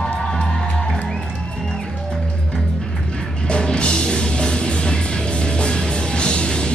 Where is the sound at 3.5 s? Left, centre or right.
Left.